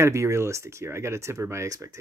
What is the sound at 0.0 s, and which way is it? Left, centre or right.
Speech, right.